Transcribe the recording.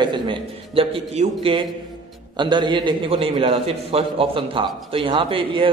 में, जबकि यू के अंदर ये देखने को नहीं मिला था, सिर्फ फर्स्ट ऑप्शन था। तो यहाँ पे ये।